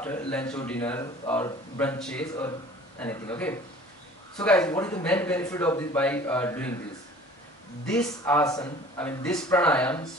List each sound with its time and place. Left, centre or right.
0.0 s speech: centre
7.8 s speech: centre